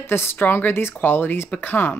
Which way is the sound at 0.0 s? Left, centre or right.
Left.